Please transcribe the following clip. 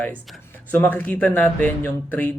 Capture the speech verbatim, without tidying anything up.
So makikita natin yung trade.